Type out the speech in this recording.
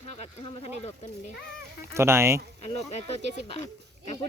เฮาบ่ทันได้ลบตัวนี้เด้ ตัวใด อันลบไอ้ตัว 70 บาท กะผู้